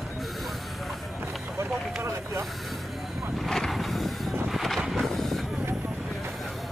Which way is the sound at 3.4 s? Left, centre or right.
Centre.